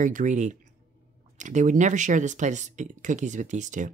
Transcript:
Greedy. They would never share this plate of cookies with these two.